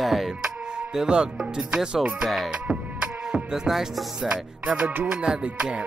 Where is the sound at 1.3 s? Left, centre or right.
Centre.